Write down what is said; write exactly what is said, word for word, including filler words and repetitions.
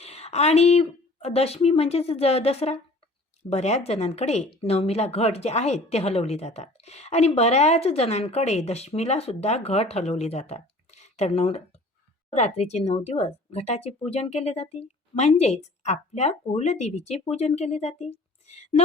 आणि दशमी म्हणजेच ज दसरा. बऱ्याच जणांकडे नवमीला घट जे आहेत ते हलवले जातात आणि बऱ्याच जणांकडे दशमीला सुद्धा घट हलवले जातात. तर नऊ रात्रीचे नऊ दिवस घटाचे पूजन केले जाते, म्हणजेच आपल्या कुलदेवीचे पूजन केले जाते.